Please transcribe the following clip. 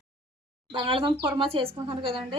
బంగాళదుంప కుర్మా చేసుకుంటున్నాను కదండి.